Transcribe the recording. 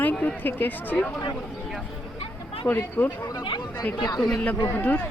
অনেক দূর থেকে এসেছি, ফরিদপুর থেকে কুমিল্লা বহুদূর।